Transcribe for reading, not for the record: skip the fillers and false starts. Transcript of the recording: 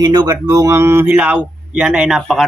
Hinog at bungang hilaw, yan ay napaka.